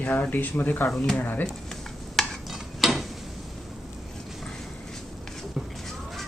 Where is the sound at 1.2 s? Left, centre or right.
Left.